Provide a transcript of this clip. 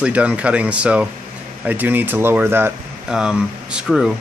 Done cutting, so I do need to lower that screw.